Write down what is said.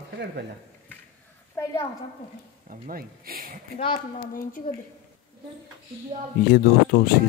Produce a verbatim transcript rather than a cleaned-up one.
पहले पहले आ जाते। नहीं रात नौ इंच कर। ये दोस्तों।